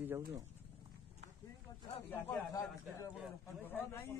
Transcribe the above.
ଯାଉଛୁ।